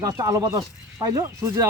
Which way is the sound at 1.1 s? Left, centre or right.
Right.